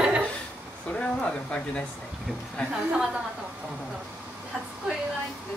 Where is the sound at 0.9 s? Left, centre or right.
Centre.